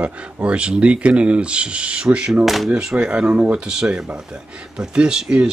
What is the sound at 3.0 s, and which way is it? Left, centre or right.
Speech, centre.